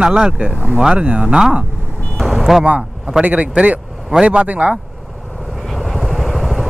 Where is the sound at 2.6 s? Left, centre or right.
Right.